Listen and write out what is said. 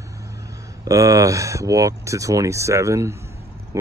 Walk to 27.